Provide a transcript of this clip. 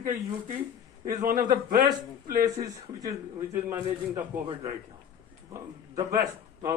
UT is one of the best places which is managing the COVID right now. The best.